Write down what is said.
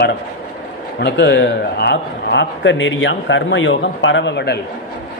வரம். உனக்கு ஆக்க நெறியாம் கர்மயோகம் பரவ விடல்.